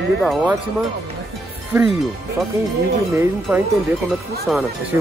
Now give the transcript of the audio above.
Comida ótima, frio. Só quem vive mesmo pra entender como é que funciona. Achei